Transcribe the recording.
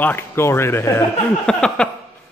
Fuck, go right ahead.